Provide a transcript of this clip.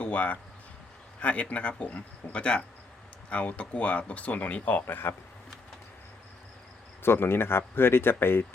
ตัว 5S นะครับผมก็จะ เอาตะกั่วส่วนตรงนี้ออกนะครับ ส่วนตรงนี้นะครับ เพื่อที่จะไป